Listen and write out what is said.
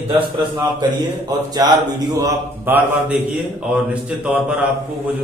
10 प्रश्न आप करिए और 4 वीडियो आप बार बार देखिए और निश्चित तौर पर आपको वो जो।